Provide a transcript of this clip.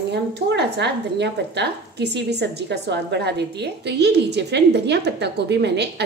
हम थोड़ा सा धनिया पत्ता किसी भी सब्जी का स्वाद बढ़ा देती है। तो ये लीजिए फ्रेंड, धनिया पत्ता को भी मैंने